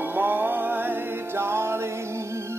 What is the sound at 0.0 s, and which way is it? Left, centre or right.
Music, right.